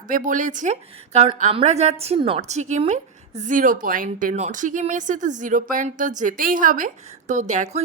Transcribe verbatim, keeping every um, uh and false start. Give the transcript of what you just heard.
বলেছে, কারণ আমরা যাচ্ছি নর্থ সিকিমের জিরো পয়েন্টে। নর্থ সিকিমে এসে তো জিরো পয়েন্ট তো যেতেই হবে। তো দেখো।